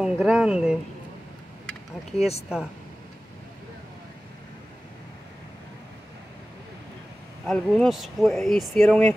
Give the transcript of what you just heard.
Grande. Aquí está. Algunos hicieron.